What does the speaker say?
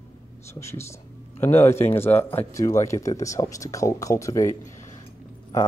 So she's another thing is that I do like it that this helps to cultivate.